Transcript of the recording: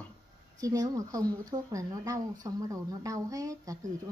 Chứ nếu mà không uống thuốc là nó đau, xong bắt đầu nó đau hết cả từ chỗ.